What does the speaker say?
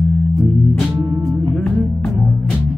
Mm-hmm.